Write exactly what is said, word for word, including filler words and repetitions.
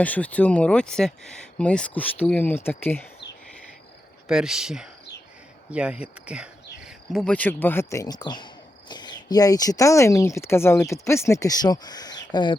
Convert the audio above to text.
Що в цьому році ми скуштуємо таки перші ягідки. Бубочок багатенько. Я і читала, і мені підказали підписники, що е,